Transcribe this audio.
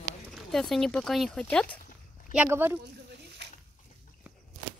Сейчас они пока не хотят. Я говорю.